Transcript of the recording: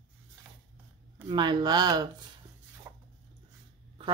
My love.